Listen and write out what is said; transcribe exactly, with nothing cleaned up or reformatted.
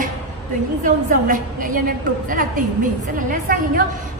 Từ những râu rồng này, nghệ nhân em đục rất là tỉ mỉ, rất là nét sắc nhá.